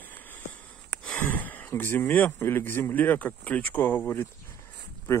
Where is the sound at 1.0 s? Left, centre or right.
Centre.